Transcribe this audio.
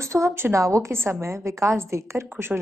दोस्तों, हम चुनावों के समय विकास देखकर खुश हो।